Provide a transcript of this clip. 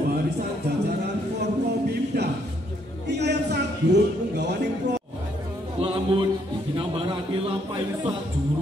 Barisan jajaran Forkopimda ing ayam sagung punggawaning pro. Lamun ginambarake lampahing sajuru.